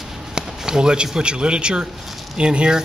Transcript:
We'll let you put your literature in here.